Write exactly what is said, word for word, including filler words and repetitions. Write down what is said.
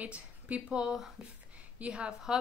Meet people, if you have hobbies.